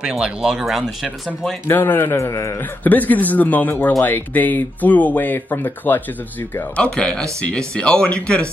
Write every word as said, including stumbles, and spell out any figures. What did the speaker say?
And like lug around the ship at some point? No, no, no, no, no, no, no. So basically this is the moment where like they flew away from the clutches of Zuko. Okay, I see, I see. Oh, and you can kind of